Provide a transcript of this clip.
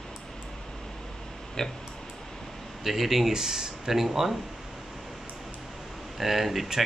Yep, the heading is turning on and the track.